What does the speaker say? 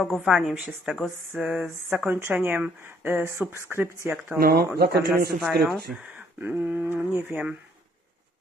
Logowaniem się z tego, z zakończeniem subskrypcji, jak to No, oni tam zakończeniem nazywają. Subskrypcji. Nie wiem.